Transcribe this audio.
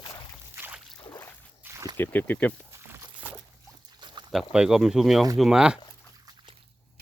เก็บเก็บเก็บเก็บ ตักไปก็ไม่สู้เมียวสู้หมา